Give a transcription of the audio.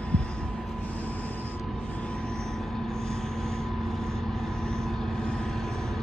(no speech)